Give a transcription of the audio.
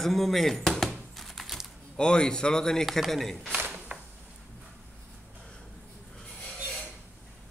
Un momento. Hoy solo tenéis que tener.